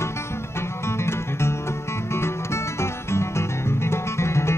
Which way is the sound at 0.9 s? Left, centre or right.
Left.